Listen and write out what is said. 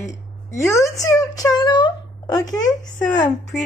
YouTube channel. Okay, so I'm pretty